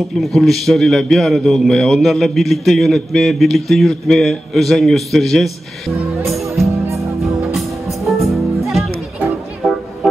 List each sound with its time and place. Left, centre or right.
0.1 s a man's voice: centre
8.0 s music: centre